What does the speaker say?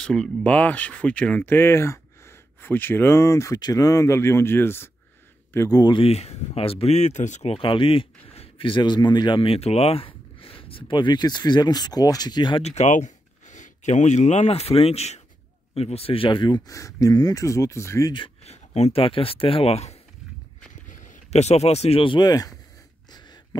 Baixo, foi tirando terra, foi tirando, foi tirando, ali onde eles pegou ali as britas, colocar ali, fizeram os manilhamentos lá. Você pode ver que eles fizeram uns cortes aqui radical, que é onde lá na frente, onde você já viu em muitos outros vídeos, onde tá aqui as terras lá. O pessoal fala assim: Josué,